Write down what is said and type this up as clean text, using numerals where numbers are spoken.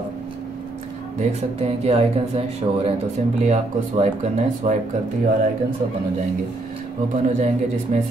देख सकते हैं कि आइकन्स हैं शो हो रहे हैं। तो सिंपली आपको स्वाइप करना है, स्वाइप करते ही और आइकन्स ओपन हो जाएंगे, जिसमें।